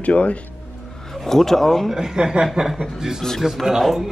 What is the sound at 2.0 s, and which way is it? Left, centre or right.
Speech, right.